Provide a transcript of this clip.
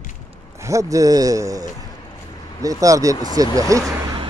هاد الإطار ديال الأستاذ باحث.